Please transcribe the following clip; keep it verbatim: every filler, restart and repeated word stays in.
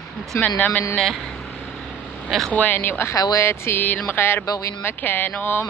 نتمنى من اخواني واخواتي المغاربة وين ما كانوا.